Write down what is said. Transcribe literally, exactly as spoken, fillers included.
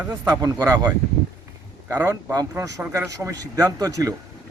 স্থাপন করা হয়। কারণ বামফ্রন্ট সরকারের সময় সিদ্ধান্ত ছিল।